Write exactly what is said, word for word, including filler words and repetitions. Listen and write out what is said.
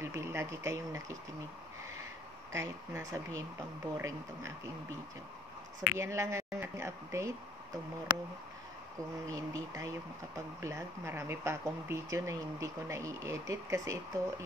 Lagi kayong nakikinig kahit na sabihin pang boring tong aking video. So, yan lang ang ating update. Tomorrow, kung hindi tayo makapag-vlog, marami pa akong video na hindi ko na i-edit kasi ito.